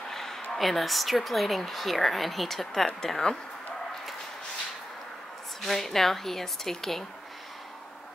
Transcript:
And a strip lighting here, and he took that down. So right now he is taking